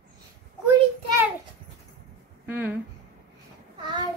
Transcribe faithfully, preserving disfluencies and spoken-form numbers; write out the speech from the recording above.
குடித்தல். ம்.